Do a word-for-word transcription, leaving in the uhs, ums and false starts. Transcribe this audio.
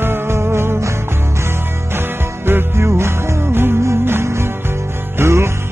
If you come to.